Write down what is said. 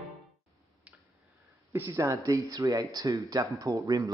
This is our D382 Davenport rim.